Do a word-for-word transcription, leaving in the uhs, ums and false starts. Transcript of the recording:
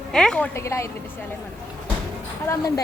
ഏ? കോട്ടയ്ക്കൽ ആയുർവേദശാല. അതന്നുണ്ടായി.